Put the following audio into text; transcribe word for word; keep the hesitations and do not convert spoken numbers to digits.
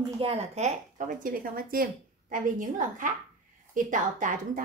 Giga là thế, có 받침 hay không 받침? Tại vì những lần khác 있다 없다 chúng ta.